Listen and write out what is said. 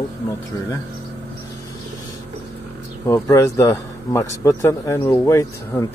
Not really. We'll press the max button and we'll wait until